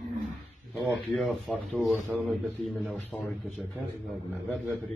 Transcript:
Pra kjo faktohet edhe me betimin e ushtarit të UÇK-së dhe me vetë.